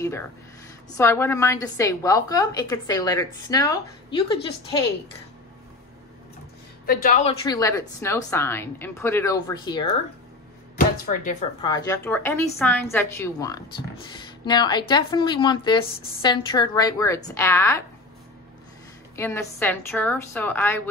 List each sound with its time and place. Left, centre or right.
0.8 s a woman's voice: centre
6.9 s speech: left
7.4 s a woman's voice: centre
10.8 s speech: left
11.6 s a woman's voice: centre
19.1 s a woman's voice: centre